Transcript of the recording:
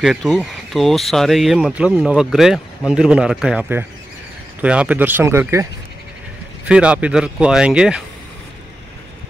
केतु, तो सारे ये मतलब नवग्रह मंदिर बना रखा है यहाँ पे। तो यहाँ पे दर्शन करके फिर आप इधर को आएंगे।